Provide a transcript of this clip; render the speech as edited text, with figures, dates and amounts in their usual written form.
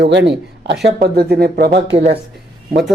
आयोगाने अशा पद्धतीने प्रभाग केल्यास.